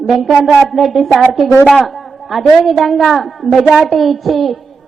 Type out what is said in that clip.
వెంకటరామరెడ్డి సార్కి కూడా అదే విధంగా మెజార్టీ ఇచ్చి.